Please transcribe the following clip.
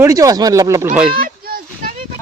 થોડી ચોસમાં લપ લપ હોય.